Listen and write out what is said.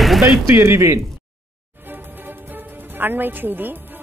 உடைத்து எறிவேன். அண்மை செய்தி.